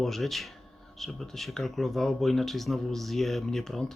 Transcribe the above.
Żeby to się kalkulowało, bo inaczej znowu zje mnie prąd.